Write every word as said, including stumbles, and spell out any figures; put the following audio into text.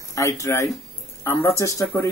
I try, আমরা চেষ্টা করি।